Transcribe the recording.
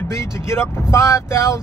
Be to get up to 5,000.